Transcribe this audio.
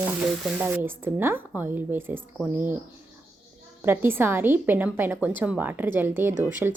లేకుండా వేస్తున్న ఆయిల్ వేసేసుకొని ప్రతిసారి పెనం పైన కొంచెం వాటర్ చల్లితే దోశలు.